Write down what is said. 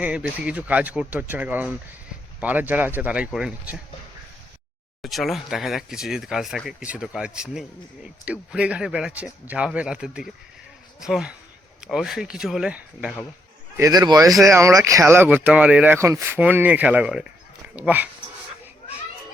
বেশি কিছু কাজ করতে হচ্ছে না, কারণ পাড়ার যারা আছে তারাই করে নিচ্ছে। তো চলো দেখা যাক, কিছু যদি কাজ থাকে, কিছু তো কাজ নেই, একটু ঘুরে ঘাড়ে বেড়াচ্ছে, যা হবে রাতের দিকে। তো অবশ্যই কিছু হলে দেখাবো। এদের বয়সে আমরা খেলা করতাম, আর এরা এখন ফোন নিয়ে খেলা করে। বাহ।